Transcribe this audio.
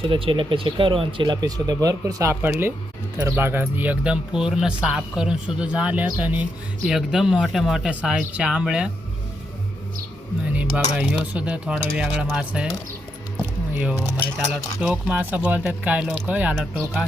सुद्धा चिलापीचे करू आणि चिलापी सुद्धा भरपूर सापडली. तर बघा, एकदम पूर्ण साफ करून सुद्धा झाल्यात आणि एकदम मोठ्या मोठ्या साईजच्या आंबळ्या. आणि बघा, ह्यो सुद्धा थोडा वेगळा मासा आहे. ह्यो म्हणजे त्याला टोक मासा बोलतात काय लोक, याला टोका.